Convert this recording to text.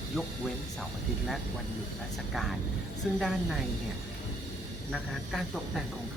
ยกเว้นเสาร์อาทิตย์และวันหยุดราชการ ซึ่งด้านในเนี่ย นะคะการตกแต่งของ